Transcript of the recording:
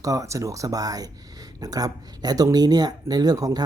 ก็สะดวกสบาย นะครับ และตรงนี้เนี่ยในเรื่องของทาง